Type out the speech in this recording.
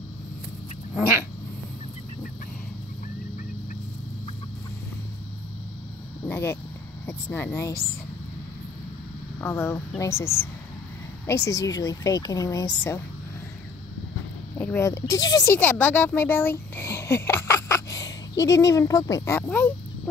Nugget, that's not nice. Although, nice is usually fake anyways, so I'd rather... Did you just eat that bug off my belly? You didn't even poke me. Why?